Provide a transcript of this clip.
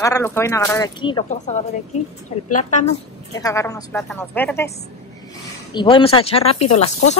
Agarra lo que vayan a agarrar de aquí, lo que vas a agarrar de aquí, el plátano. Deja agarrar unos plátanos verdes. Y vamos a echar rápido las cosas.